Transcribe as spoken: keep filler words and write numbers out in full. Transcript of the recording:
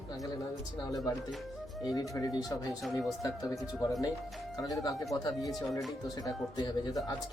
না গেলে না যাচ্ছি, না হলে বাড়িতে এডিট ফেডিট এইসব এইসব নিয়ে বসে থাকতে হবে, কিছু করার নেই। কারণ যেহেতু কালকে কথা দিয়েছি অলরেডি, তো সেটা করতেই হবে। যেহেতু আজকে।